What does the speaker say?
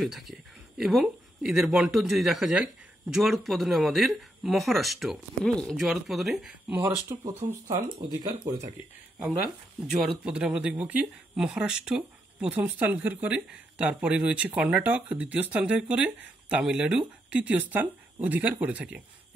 হয়ে থাকে। এবং এদের বন্টন যদি দেখা যায়, জোয়ার উৎপাদনে আমাদের মহারাষ্ট্র, জোয়ার উৎপাদনে মহারাষ্ট্র প্রথম স্থান অধিকার করে থাকে। আমরা জোয়ার উৎপাদনে আমরা দেখব কি মহারাষ্ট্র প্রথম স্থান অধিকার করে, তারপরে রয়েছে কর্ণাটক দ্বিতীয় স্থান অধিকার করে, তামিলনাড়ু তৃতীয় স্থান অধিকার করে থাকে।